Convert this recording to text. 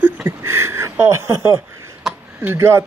Oh, you got